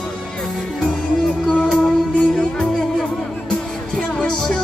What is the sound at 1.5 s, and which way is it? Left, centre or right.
Music, left.